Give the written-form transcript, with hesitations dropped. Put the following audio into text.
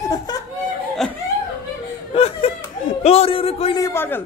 अरे अरे कोई नहीं पागल।